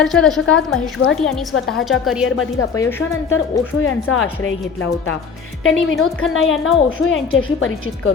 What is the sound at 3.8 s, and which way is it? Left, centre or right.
Speech, left.